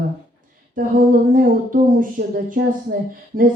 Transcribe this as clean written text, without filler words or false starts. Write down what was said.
Та головне у тому, що дочасне не.